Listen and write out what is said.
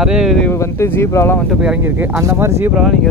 நிறைய இது வந்துட்டு ஜீப்ராலாம் வந்துட்டு இப்போ இறங்கியிருக்கு. அந்த மாதிரி ஜீப்ராலாம் நீங்கள்.